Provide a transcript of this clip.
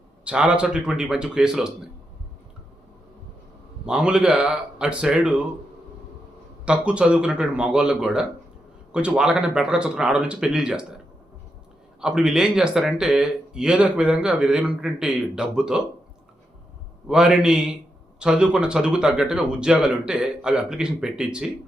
చాలా చోట్ల ఇటువంటి మంచి కేసులు వస్తున్నాయి. మామూలుగా అటు సైడు తక్కువ చదువుకున్నటువంటి మగవాళ్ళకు కూడా కొంచెం వాళ్ళకన్నా బెటర్గా చదువుకున్న ఆడవాళ్ళ నుంచి పెళ్ళిళ్ళు చేస్తారు. అప్పుడు వీళ్ళు ఏం చేస్తారంటే ఏదో ఒక విధంగా వీరి దగ్గర ఉన్నటువంటి డబ్బుతో వారిని చదువుకున్న చదువుకు తగ్గట్టుగా ఉద్యోగాలు ఉంటే అవి అప్లికేషన్ పెట్టించి.